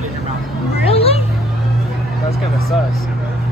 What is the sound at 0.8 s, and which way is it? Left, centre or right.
Children playing, left.